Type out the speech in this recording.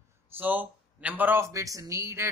So number of bits needed